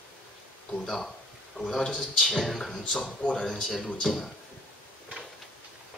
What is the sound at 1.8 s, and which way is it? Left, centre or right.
Speech, left.